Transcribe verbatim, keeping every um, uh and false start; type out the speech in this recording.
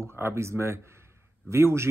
Aby sme využili.